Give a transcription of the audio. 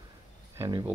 And we will